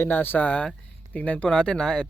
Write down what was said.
Nasa, tingnan po natin ha, ito.